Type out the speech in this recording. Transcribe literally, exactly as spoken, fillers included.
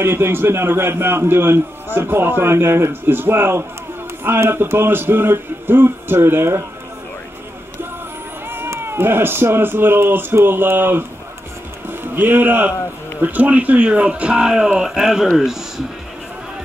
Of things, been down to Red Mountain doing some qualifying there as well. Eyeing up the bonus booter, booter there. Yeah, showing us a little old school love. Give it up for twenty-three-year-old Kyle Evers.